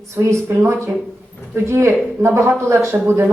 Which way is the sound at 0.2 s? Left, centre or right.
Right.